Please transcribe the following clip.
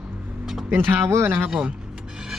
เป็น tower นะครับผม